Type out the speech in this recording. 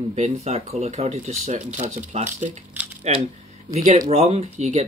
Bins that are color-coded to certain types of plastic. And if you get it wrong, you get